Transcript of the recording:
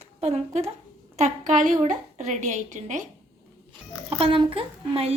അപ്പോൾ നമുക്കിത് തക്കാളി കൂടെ റെഡി ആയിട്ടുണ്ടേ. അപ്പോൾ നമുക്ക് മല്ലി.